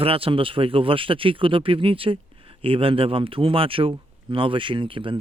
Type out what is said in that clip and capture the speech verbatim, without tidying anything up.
Wracam do swojego warsztaciku, do piwnicy i będę wam tłumaczył. Nowe silniki będę.